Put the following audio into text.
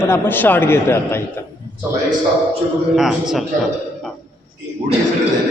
पण आपण शॉर्ट घेतोय आता इथं. चला, एक साथ. हां, चल, हां हां. गुडघे.